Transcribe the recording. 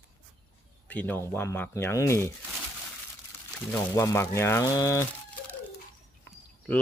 พี่น้องว่าหมากหยังนี่ พี่น้องว่าหมากหยัง